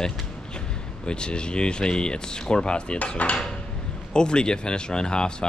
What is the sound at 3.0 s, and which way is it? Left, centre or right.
Cutlery, left.